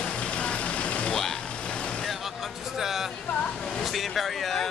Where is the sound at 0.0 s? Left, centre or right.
Left.